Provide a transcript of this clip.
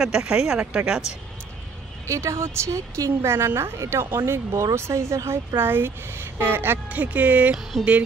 দেখাই আর একটা গাছ। এটা হচ্ছে কিং ব্যানানা। এটা অনেক বড় সাইজের হয়, প্রায় 1 থেকে 1.5।